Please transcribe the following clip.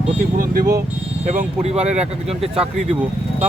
ক্ষতিপূরণ দেব এবং পরিবারের এক একজনকে চাকরি দেব। তা।